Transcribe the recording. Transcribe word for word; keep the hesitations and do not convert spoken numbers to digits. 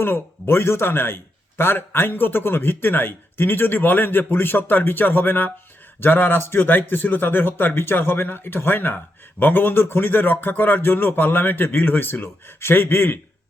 কোনো বৈধতা নাই, তার আইনগত কোনো ভিত্তি নাই। তিনি যদি বলেন যে পুলিশ হত্যার বিচার হবে না, যারা রাষ্ট্রীয় দায়িত্বে ছিল তাদের হত্যার বিচার হবে না, এটা হয় না। বঙ্গবন্ধুর খুনিদের রক্ষা করার জন্য পার্লামেন্টে বিল হয়েছিল, সেই বিল।